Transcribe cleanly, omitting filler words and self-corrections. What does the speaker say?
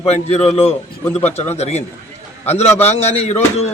2.0లో పొందుపరచడం జరిగింది. అందులో భాగంగానే ఈరోజు